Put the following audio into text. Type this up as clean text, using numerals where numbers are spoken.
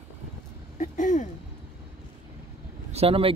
Sana may